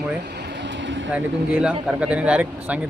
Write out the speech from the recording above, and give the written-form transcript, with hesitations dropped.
लाईनीतून गेला, कारण का त्याने डायरेक्ट सांगितलं.